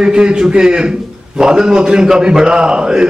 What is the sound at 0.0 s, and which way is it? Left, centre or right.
A man's voice, right.